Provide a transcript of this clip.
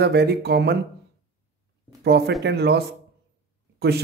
A very common profit and loss question.